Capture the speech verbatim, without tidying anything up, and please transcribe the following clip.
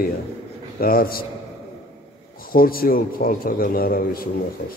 და არც ხორციელ თვალთაგან არავის უნახავს.